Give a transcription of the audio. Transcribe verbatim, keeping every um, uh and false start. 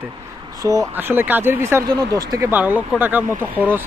So আসলে কাজের ভিসার জন্য দশ থেকে বারো লক্ষ টাকার মতো খরচ।